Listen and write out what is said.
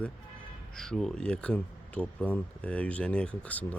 Şu yakın toprağın yüzeyine yakın kısımda.